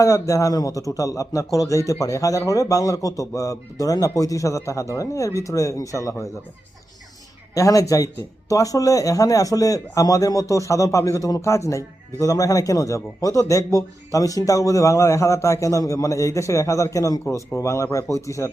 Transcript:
1000 দেরহামের মতো টোটাল আপনার খরচ যাইতে পারে। 1000 হলে বাংলার কত ধরেন না 35,000 টাকা ধরেন, এর ভিতরে ইনশাল্লাহ হয়ে যাবে এখানে যাইতে। তো আসলে এখানে আসলে আমাদের মতো সাধারণ পাবলিকের তো কোনো কাজ নাই, because আমরা এখানে কেন যাব? হয়তো দেখবো। তো আমি চিন্তা করবো যে বাংলার 1000 টাকা কেন আমি, মানে এই দেশের 1000 কেন আমি খরচ করবো, বাংলার প্রায় 35,000।